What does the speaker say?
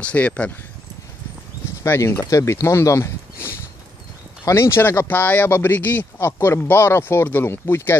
Szépen. Megyünk, a többit mondom. Ha nincsenek a pályába, Brigi, akkor balra fordulunk. Úgy kell.